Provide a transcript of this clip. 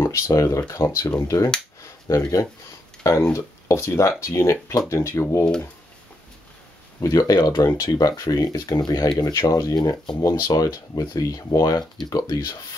Much so that I can't see what I'm doing. There we go. And obviously that unit plugged into your wall with your ARDrone 2 battery is going to be how you're going to charge the unit. On one side with the wire, you've got these